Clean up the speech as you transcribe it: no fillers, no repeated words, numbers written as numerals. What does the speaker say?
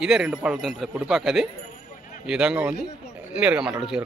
ఇదే రెండు పళ్ళతో ఉంటుంది కుడిపాక అది. ఈ విధంగా ఉంది. నేరుగా మాట్లాడుతారు.